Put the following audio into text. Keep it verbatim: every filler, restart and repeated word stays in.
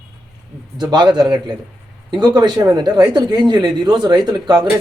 జ- బాగా జరగట్లేదు. ఇంకొక విషయం ఏంటంటే రైతులకు ఏం చేయలేదు. ఈరోజు రైతులకు కాంగ్రెస్.